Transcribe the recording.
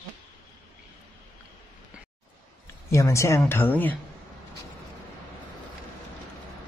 Giờ mình sẽ ăn thử nha.